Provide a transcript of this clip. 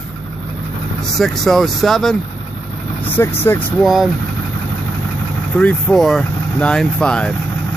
607-661-3495.